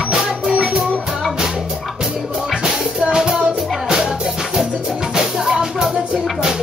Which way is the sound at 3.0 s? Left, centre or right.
Right.